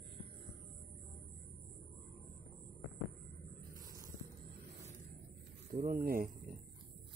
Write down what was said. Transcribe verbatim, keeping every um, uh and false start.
Turun nih.